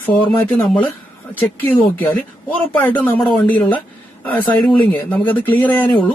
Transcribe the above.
Format നമ്മൾ check ചെയ്ത് നോക്കിയാൽ ഉറപ്പായിട്ടും നമ്മുടെ വണ്ടിയിലുള്ള സൈഡ് പുള്ളിങ് നമുക്കത് ക്ലിയർ ചെയ്യാനേ ഉള്ളൂ.